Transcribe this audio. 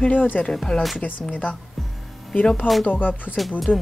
Clear 젤을 발라주겠습니다. Mirror 파우더가 붓에 묻은